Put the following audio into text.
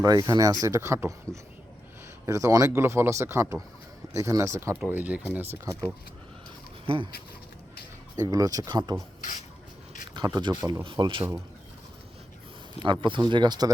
আমরা এখানে আছে, এটা খাটো, এটা তো অনেকগুলো ফল আছে খাটো, এখানে আছে খাটো, এই যে এখানে আছে খাটো। হ্যাঁ, এগুলো হচ্ছে খাটো খাটো জোপালো ফলসহ। আর প্রথম যে গাছটা।